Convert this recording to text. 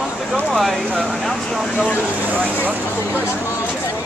Month ago, I announced on television that I am running for president.